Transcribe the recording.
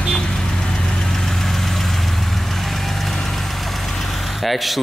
Actually,